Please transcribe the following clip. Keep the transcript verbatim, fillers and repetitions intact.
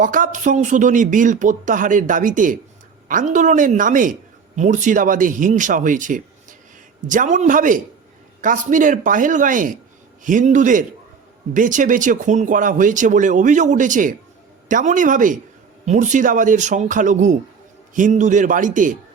ওয়াকফ সংশোধনী বিল প্রত্যাহারের দাবিতে আন্দোলনের নামে মুর্শিদাবাদে হিংসা হয়েছে। যেমনভাবে কাশ্মীরের পাহেলগাঁয়ে হিন্দুদের বেছে বেছে খুন করা হয়েছে বলে অভিযোগ উঠেছে, তেমনইভাবে মুর্শিদাবাদের সংখ্যালঘু হিন্দুদের বাড়িতে।